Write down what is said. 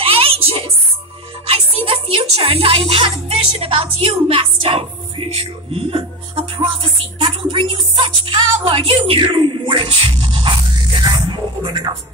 Ages! I see the future and I have had a vision about you, Master. A vision? A prophecy that will bring you such power, you... You witch! I have more than enough.